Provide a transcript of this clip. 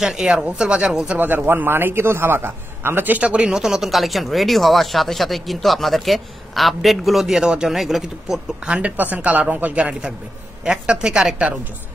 AR wholesale বাজার, wholesale বাজার one মানেই কিন্তু ধামাকা। আমরা চেষ্টা করি নতুন নতুন কালেকশন রেডি হওয়ার সাথে সাথে কিন্তু আপনাদেরকে আপডেটগুলো দিয়ে দেওয়ার জন্য। এগুলো কিন্তু 100% কালার রংকশ গ্যারান্টি থাকবে, একটা থেকে আরেকটা আরো।